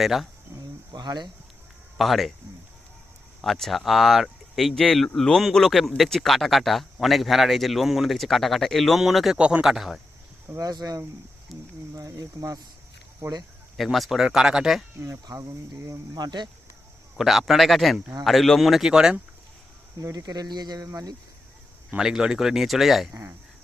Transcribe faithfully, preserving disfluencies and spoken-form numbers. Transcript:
এরা? উম, পাহাড়ে। পাহাড়ে। আচ্ছা, আর এই যে লোমগুলোকে দেখছি কাটা কাটা, অনেক ভেড়ার এই যে লোমগুলো দেখছি কাটা কাটা, এই লোমগুলোকে কখন কাটা হয়? ব্যাস উম, এক মাস পরে। এক মাস পরে। কারা কাটে? উম, ফাগুন দিয়ে মাঠে। ওটা আপনারাই কাটেন? হ্যাঁ। আর ওই লোমগুলো কি করেন? লরি করে নিয়ে যাবে মালিক। মালিক লরি করে নিয়ে চলে যায়? হ্যাঁ।